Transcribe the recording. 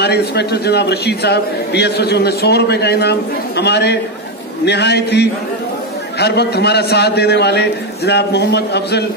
हमारे इंस्पेक्टर जनाब रशीद साहब BSO से उन्हें 100 रुपए का इनाम। हमारे निहायत ही हर वक्त हमारा साथ देने वाले जनाब मोहम्मद अफजल।